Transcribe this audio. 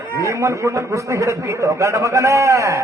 ಭೀಮನ್ ಕುಟ್ಟ ಕುಸ್ತಿ ಹಿಡಿದ್ ಗಂಡ ಮಗನ.